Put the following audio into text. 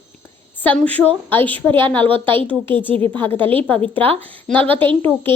ಸಂಶೋ ಐಶ್ವರ್ಯ, 45 KG ವಿಭಾಗದಲ್ಲಿ ಪವಿತ್ರ, 48.